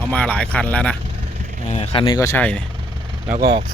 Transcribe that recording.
เอามาหลายคันแล้วนะ คันนี้ก็ใช่นี่ แล้วก็